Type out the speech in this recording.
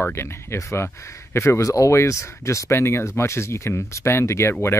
Bargain. If it was always just spending as much as you can spend to get whatever.